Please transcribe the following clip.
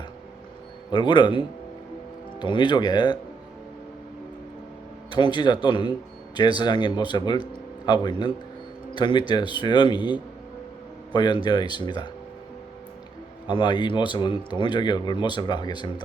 얼굴은 동이족의 통치자 또는 제사장의 모습을 하고 있는 턱 밑에 수염이 보현되어 있습니다. 아마 이 모습은 동이족의 얼굴 모습이라 하겠습니다.